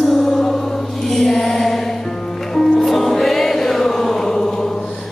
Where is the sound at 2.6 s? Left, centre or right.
Centre.